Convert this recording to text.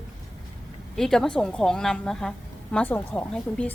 อีกก็มาส่งของนำนะคะ มาส่งของให้คุณพี่